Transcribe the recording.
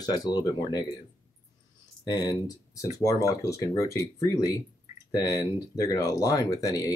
Side's a little bit more negative. And since water molecules can rotate freely, then they're going to align with any